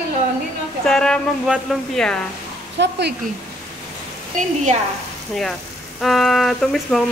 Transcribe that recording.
Cara membuat lumpia. Siapa iki? India. Ya. Tumis bawang.